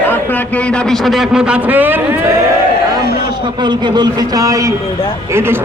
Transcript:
আপনারা কি এই দাবির সাথে একমত আছেন? আমরা সকলকে বলতে চাই, এদেশ।